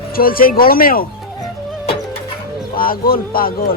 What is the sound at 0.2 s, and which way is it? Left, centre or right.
Speech, left.